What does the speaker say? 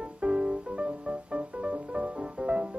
(no speech)